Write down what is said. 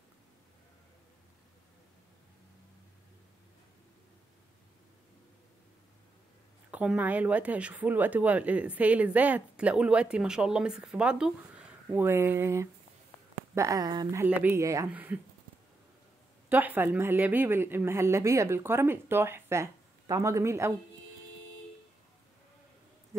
قوم معايا الوقت، هشوفوه الوقت هو سايل إزاي، هتلاقوه الوقت ما شاء الله مسك في بعضه وبقى مهلبية يعني. تحفة المهلبيه بالكراميل، تحفة، طعمها جميل قوي.